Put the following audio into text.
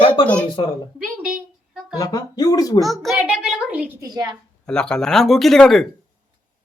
काय बनवली स्वराला? भेंडी हो का? लका एवढीच वय. नाही, डब्याला भरली की तिच्या. लका आंघोळ केली का ग?